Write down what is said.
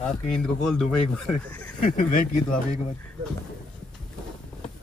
आपकी नींद को खोल दूं मैं एक बार। बैठिए तो आप एक बार।